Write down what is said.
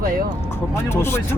봐요. 아니, 오토바이.